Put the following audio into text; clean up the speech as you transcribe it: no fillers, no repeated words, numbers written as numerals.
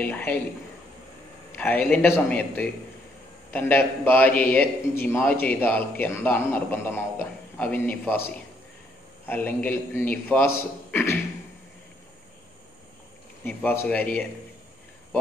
Highly, ഹൈലിന്റെ സമയത്ത് തന്റെ ഭാര്യയെ ജിമാ ചെയ്ത ആൾക്ക് എന്താണ് നിർബന്ധമാവുക? അവിൻ നിഫാസി, അല്ലെങ്കിൽ നിഫാസുകാരിയെ.